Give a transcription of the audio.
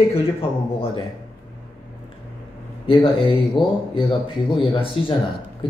교집합은 뭐가 돼? 얘가 A고 얘가 B고 얘가 C잖아.